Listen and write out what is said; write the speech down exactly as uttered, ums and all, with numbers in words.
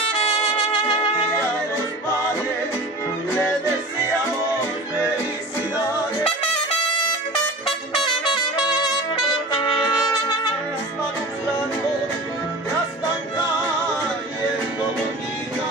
Día de los Padres, le deseamos felicidades. Está nublando, ya están cayendo gotitas.